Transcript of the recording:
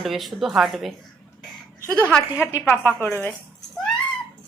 শুধু হাঁটবে, শুধু হাঁটি হাঁটি পাপা করবে।